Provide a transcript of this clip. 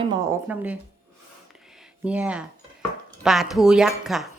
หม้ออบนำเด้ เนี่ยปลาทูยักษ์ค่ะ